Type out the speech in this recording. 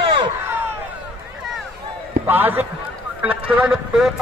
Passing.